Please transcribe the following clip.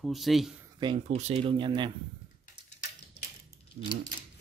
Fuji, phen Fuji luôn nha anh em.